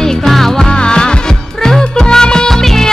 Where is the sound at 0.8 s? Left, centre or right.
Centre.